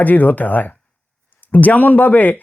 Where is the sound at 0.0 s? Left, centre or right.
Left.